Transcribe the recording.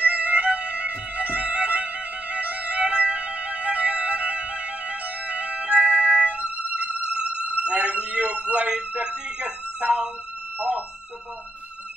And you played the biggest sound possible.